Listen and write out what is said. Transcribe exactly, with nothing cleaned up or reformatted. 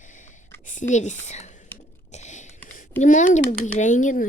Sileriz. Limon gibi bir rengi.